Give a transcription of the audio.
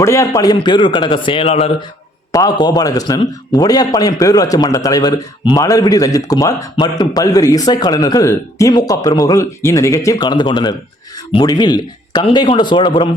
உடையார்பாளையம் பேரூர் கழக செயலாளர் ப. கோபாலகிருஷ்ணன், உடையார்பாளையம் பேரூராட்சி மன்ற தலைவர் மலர்விழி ரஞ்சித்குமார் மற்றும் பல்வேறு இசைக்கலைஞர்கள், திமுக பிரமுகர்கள் இந்த நிகழ்ச்சியில் கலந்து கொண்டனர். முடிவில் கங்கை கொண்ட சோழபுரம்.